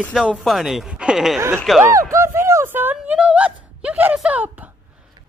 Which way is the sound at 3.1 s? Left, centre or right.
Centre.